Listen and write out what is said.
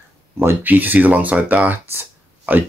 My GCSEs alongside that. I